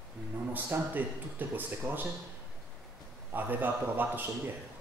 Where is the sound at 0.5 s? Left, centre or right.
Right.